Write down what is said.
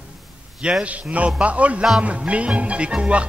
ישנו בעולם מין ויכוח.